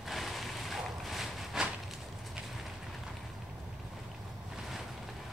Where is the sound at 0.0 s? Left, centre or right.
Centre.